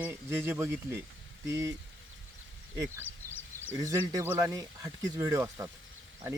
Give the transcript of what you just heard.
जे जे बघितले ती एक रिझल्टेबल आणि हटकीच व्हिडिओ असतात. आणि.